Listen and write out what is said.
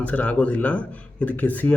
Answer ಆಗೋದಿಲ್ಲ. ಇದಕ್ಕೆ C.